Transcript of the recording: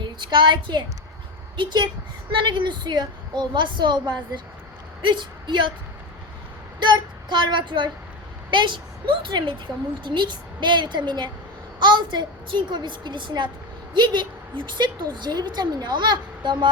D3K2. 2. Nanogümüş suyu olmazsa olmazdır. 3. İyot. 4. Karvakrol. 5. Nutramedica Multimix B vitamini. 6. Çinko bisglisinat. 7. Yüksek doz C vitamini ama damar.